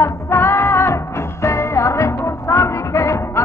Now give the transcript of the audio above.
Casar, sea responsable y que.